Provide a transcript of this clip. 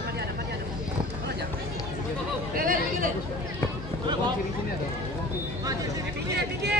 Kiri sini ada.